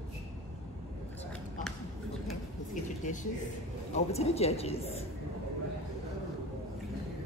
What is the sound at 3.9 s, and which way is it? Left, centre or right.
Speech, centre.